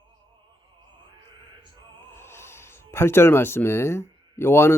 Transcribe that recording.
8절 말씀에 여호와는